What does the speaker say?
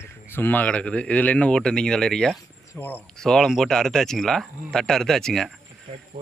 சும்மா கிடக்குது. இதில் என்ன ஓட்டு இருந்தீங்க தலைவரியா? சோளம் போட்டு அறுத்தாச்சுங்களா? தட்டை அறுத்தாச்சுங்க.